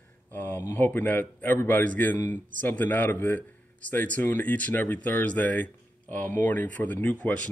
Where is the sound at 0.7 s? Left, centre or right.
Left.